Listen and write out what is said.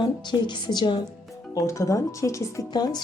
İkiye keseceğim. Ortadan ikiye kestikten